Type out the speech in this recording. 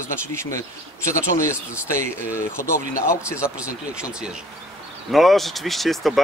Przeznaczony jest z tej hodowli na aukcję, zaprezentuje ksiądz Jerzy. No, rzeczywiście jest to